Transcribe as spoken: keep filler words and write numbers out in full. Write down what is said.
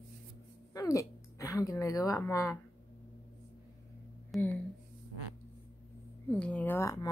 Anong ginagawa mo? Hmm. Anong ginagawa mo?